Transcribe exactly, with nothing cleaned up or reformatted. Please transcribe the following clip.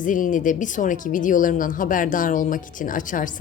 Zilini de bir sonraki videolarımdan haberdar olmak için açarsanız.